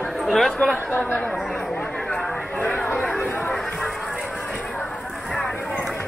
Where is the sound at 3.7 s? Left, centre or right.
Centre.